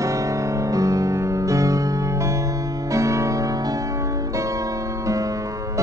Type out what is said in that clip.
(no speech)